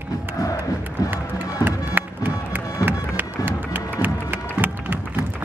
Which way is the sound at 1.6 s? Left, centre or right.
Right.